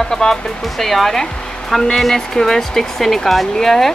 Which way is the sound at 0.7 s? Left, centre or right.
Centre.